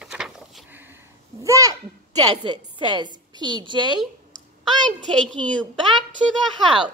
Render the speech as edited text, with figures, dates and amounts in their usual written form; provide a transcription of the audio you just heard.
That does it, says PJ. I'm taking you back to the house.